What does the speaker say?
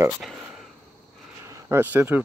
Got it. All right, stay tuned.